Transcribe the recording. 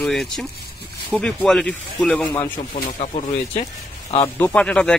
রয়েছে, খুবই quality full এবং মানসম্পন্ন কাপড় রয়েছে। আর দোপাট্টাটা।